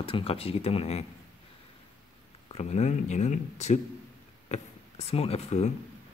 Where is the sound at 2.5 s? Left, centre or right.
Left.